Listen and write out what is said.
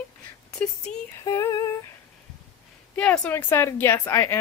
To see her. Yes, I'm excited. Yes, I